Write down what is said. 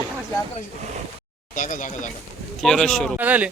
1300 रुपये झाले.